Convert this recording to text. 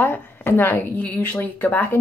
And then I usually go back and